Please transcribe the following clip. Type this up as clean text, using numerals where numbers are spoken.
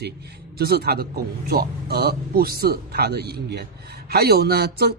就是他的工作，而不是他的姻缘。还有呢，这。